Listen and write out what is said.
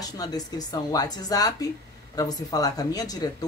Na descrição o WhatsApp, para você falar com a minha diretora.